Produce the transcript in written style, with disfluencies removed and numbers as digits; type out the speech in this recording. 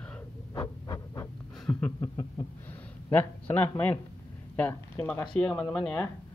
Nah, sana main. Ya, terima kasih ya teman-teman ya.